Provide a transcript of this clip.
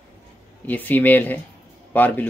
ये फीमेल है पार ब्लू।